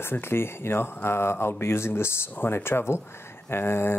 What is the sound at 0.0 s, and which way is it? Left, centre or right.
Speech, left.